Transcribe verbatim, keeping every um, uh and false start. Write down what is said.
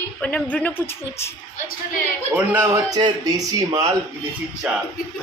ওর নাম ব্রুনো পুচপুচ। ওর নাম হচ্ছে দেশি মাল বিদেশি চাল।